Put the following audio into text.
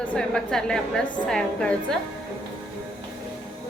स्वयंपाक चाललाय आपला सायंकाळचा.